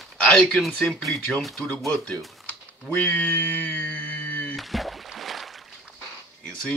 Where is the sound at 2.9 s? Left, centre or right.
Centre.